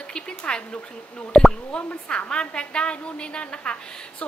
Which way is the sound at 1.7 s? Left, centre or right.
Left.